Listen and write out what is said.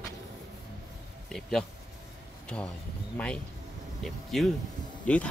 Đẹp chưa? Trời, máy đẹp dữ.